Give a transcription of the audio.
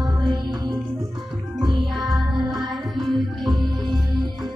Wings. We are the life you give.